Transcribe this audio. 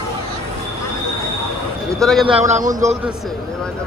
ভিতরে কিন্তু এখন আগুন জ্বলতেছে।